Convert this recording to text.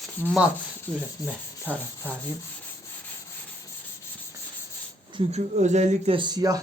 Mat üretme taraftarıyım. Çünkü özellikle siyah.